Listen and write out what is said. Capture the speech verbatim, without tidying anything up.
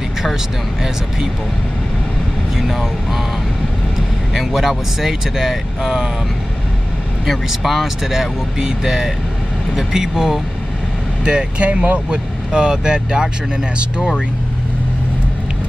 Cursed them as a people, you know. Um, and what I would say to that, um, in response to that, will be that the people that came up with uh, that doctrine and that story.